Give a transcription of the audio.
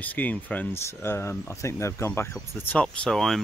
Skiing friends, I think they've gone back up to the top, so I'm